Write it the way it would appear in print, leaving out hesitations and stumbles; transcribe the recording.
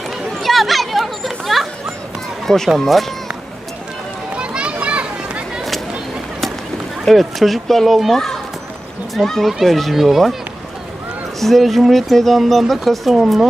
Ya ben yoruldum ya. Koşanlar. Evet, çocuklarla olmak mutluluk verici bir olay. Sizlere Cumhuriyet Meydanı'ndan da Kastamonu.